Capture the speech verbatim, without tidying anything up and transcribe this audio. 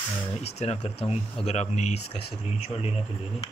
इस तरह करता हूँ। अगर आपने इसका स्क्रीनशॉट लेना तो ले लें।